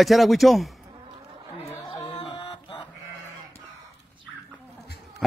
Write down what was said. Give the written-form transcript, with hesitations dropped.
Echar a Huicho.